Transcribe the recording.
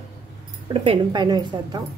ఇప్పుడు పెనం పైన వేసేద్దాం.